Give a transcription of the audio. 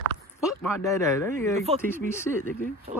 Fuck my dad. That nigga ain't teach me shit, nigga.